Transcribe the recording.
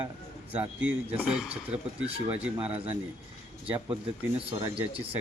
जाती, जसं छत्रपती शिवाजी महाराजांनी ज्या पद्धतीने स्वराज्याची.